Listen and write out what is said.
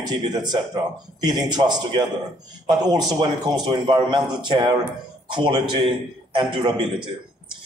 Activity, etc., building trust together. But also when it comes to environmental care, quality, and durability.